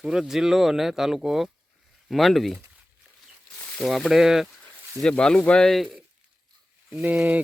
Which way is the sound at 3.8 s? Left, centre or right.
Centre.